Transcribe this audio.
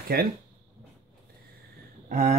Ken.